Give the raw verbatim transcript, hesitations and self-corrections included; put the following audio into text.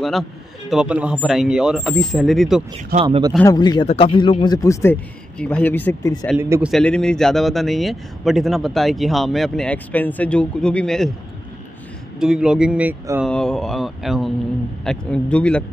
ना तो अपन वहाँ पर आएंगे। और अभी सैलरी तो हाँ मैं बताना भूल गया था, काफ़ी लोग मुझे पूछते हैं कि भाई अभिषेक तेरी सैलरी, देखो सैलरी मेरी ज़्यादा पता नहीं है, बट इतना पता है कि हाँ मैं अपने एक्सपेंस से जो जो भी मैं जो भी ब्लॉगिंग में आ, आ, आ, जो भी लग।